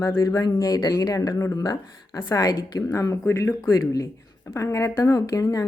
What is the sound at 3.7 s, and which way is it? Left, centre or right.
Speech, left.